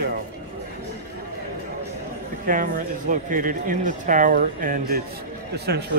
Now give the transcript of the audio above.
The camera is located in the tower and it's essentially